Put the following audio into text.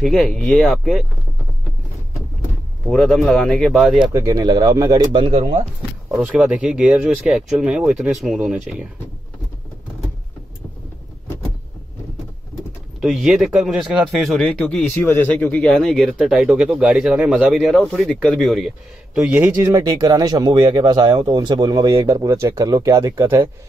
ठीक है, ये आपके पूरा दम लगाने के बाद ही आपका गियर नहीं लग रहा। अब मैं गाड़ी बंद करूंगा और उसके बाद देखिए गियर जो इसके एक्चुअल में है वो इतने स्मूथ होने चाहिए। तो ये दिक्कत मुझे इसके साथ फेस हो रही है, क्योंकि इसी वजह से, क्योंकि क्या है ना, ये गियर इतना टाइट हो गया तो गाड़ी चलाने में मजा भी नहीं आ रहा और थोड़ी दिक्कत भी हो रही है। तो यही चीज मैं ठीक कराने शंभू भैया के पास आया हूँ, तो उनसे बोलूंगा भैया एक बार पूरा चेक कर लो क्या दिक्कत है।